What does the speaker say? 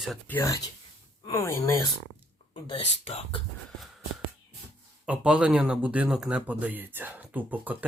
55. Ну і низ десь так. Опалення на будинок не подається. Тупо котел.